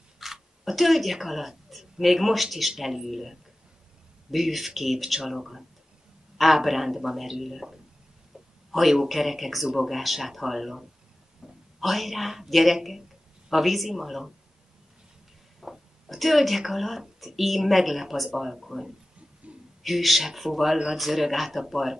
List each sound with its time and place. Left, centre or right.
0.2 s a man's voice: centre
8.9 s speech: centre
11.4 s a sound: centre
11.8 s speech: centre
15.6 s speech: centre